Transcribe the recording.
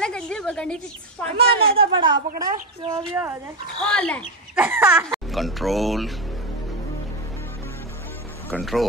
गंजी पकड़नी थी। मैंने तो बड़ा पकड़ा, जो भी हो जाए। ओ ले। Control. Control.